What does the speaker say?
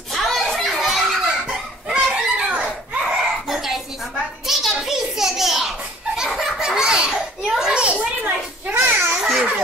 I want to see Daddy. Look, guys, take a piece of that. You almost wet my shirt.